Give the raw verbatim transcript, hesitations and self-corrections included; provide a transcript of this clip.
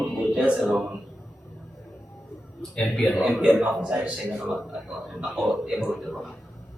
Voltage এবং ampere. Ampere মাপা যায়, সেখানে এ হতে পারে।